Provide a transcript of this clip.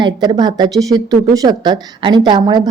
नाहीतर भाताचे शीत तुटू शकतात आणि त्यामुळे.